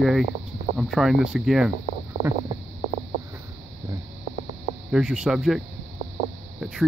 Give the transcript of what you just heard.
I'm trying this again. Okay. There's your subject. That tree.